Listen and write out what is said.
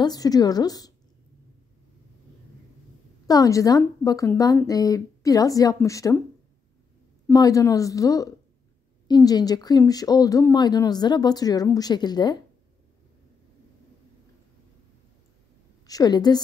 Sürüyoruz. Daha önceden bakın ben biraz yapmıştım. Maydanozlu ince ince kıymış olduğum maydanozlara batırıyorum bu şekilde. Şöyle de.